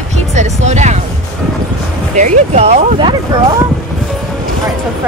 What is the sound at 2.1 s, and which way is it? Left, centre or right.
Speech, right.